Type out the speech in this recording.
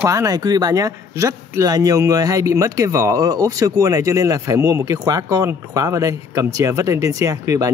Khóa này quý vị bạn nhé, rất là nhiều người hay bị mất cái vỏ ốp sơ cua này, cho nên là phải mua một cái khóa con, khóa vào đây, cầm chìa vứt lên trên xe quý vị bạn.